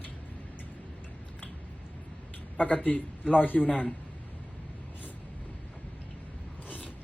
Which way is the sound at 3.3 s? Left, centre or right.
Left.